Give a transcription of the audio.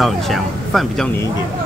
很香，饭比较黏一点。